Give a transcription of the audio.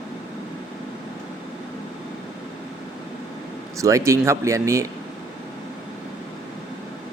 สวยจริงครับเหรียญนี้